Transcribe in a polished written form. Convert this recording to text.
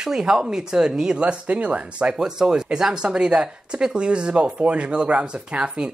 Actually helped me to need less stimulants. Like what so is I'm somebody that typically uses about 400 milligrams of caffeine.